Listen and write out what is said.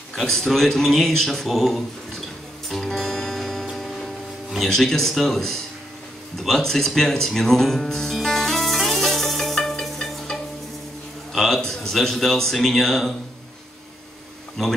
Как строит мне эшафот. Мне жить осталось 25 минут. Ад заждался меня, но.